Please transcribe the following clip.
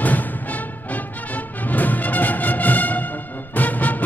(no speech)